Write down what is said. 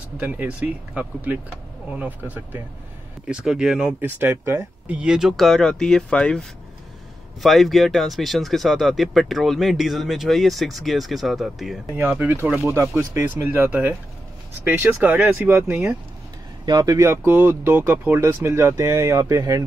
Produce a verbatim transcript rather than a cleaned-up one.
Then ए सी आपको click on off कर सकते हैं। इसका गियर नॉब इस टाइप का है। ये जो कार आती है five five gear transmission के साथ आती है पेट्रोल में, डीजल में जो है ये सिक्स गियर्स के साथ आती है। यहाँ पे भी थोड़ा बहुत आपको स्पेस मिल जाता है। स्पेशियस कार है, ऐसी बात नहीं है। यहाँ पे भी आपको दो कप होल्डर्स मिल जाते हैं। यहाँ पे हैंड।